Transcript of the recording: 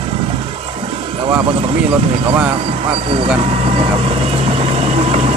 แต่ว่าเพิ่นก็ต้องมีรถนี่เขามาคู่กันนะครับ